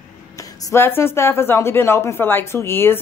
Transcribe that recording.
Sluts and Stuff has only been open for like 2 years.